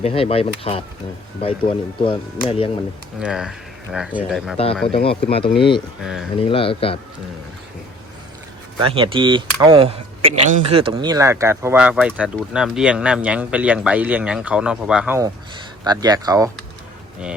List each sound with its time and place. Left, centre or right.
0.0 s speech: centre
3.2 s speech: centre
4.5 s speech: centre
6.0 s speech: centre
6.3 s speech: centre
8.8 s speech: centre